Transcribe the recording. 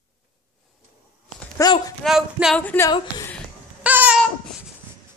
No, no, no, no. Ah!